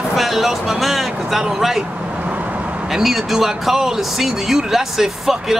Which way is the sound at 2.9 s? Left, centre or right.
Centre.